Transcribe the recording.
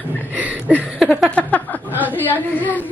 Ah, yan.